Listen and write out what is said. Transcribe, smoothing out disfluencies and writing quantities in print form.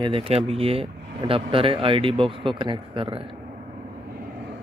ये देखें, अभी ये अडाप्टर है, आईडी बॉक्स को कनेक्ट कर रहा है।